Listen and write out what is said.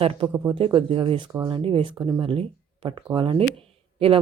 సరిపోకపోతే కొద్దిగా వేసుకోవాలండి. వేసుకొని మళ్ళీ పట్టుకోవాలండి. ఇలా.